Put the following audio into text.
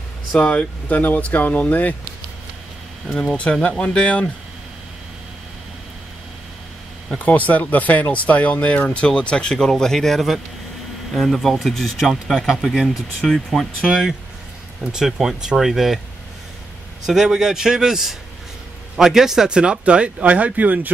So don't know what's going on there. And then we'll turn that one down. Of course, the fan will stay on there until it's actually got all the heat out of it. And the voltage has jumped back up again to 2.2 and 2.3 there. So there we go, tubers. I guess that's an update. I hope you enjoyed.